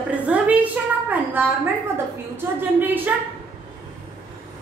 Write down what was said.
Preservation of environment for the future generation.